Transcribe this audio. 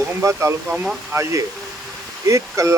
ઘોઘંબા તાલુકામાં આજે 1 કલાક.